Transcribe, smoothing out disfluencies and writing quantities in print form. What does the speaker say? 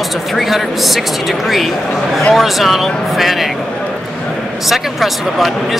A 360-degree horizontal fan angle. Second press of the button is